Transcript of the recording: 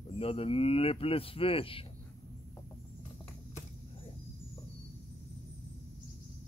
Another lipless fish.